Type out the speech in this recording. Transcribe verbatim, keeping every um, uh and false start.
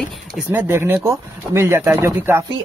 इसमें देखने को मिल जाता है, जो कि काफी।